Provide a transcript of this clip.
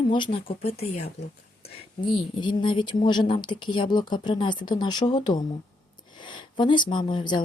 Можна купити яблука. Ні, він навіть може нам такі яблука принести до нашого дому. Вони з мамою взяли.